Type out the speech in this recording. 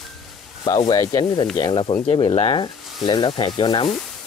Bảo vệ tránh cái tình trạng là phẫn chế bì lá, lem lớp hạt do nấm.